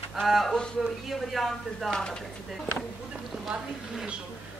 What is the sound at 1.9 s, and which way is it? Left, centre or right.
Speech, centre.